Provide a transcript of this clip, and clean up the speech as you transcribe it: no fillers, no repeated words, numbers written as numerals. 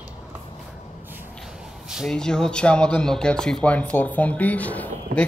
এই যে হচ্ছে আমাদের নোকিয়া 3.4 ফোনটি।